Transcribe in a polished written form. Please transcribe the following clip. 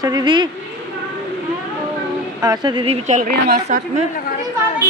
आशा दीदी भी चल रही है हमारे साथ में।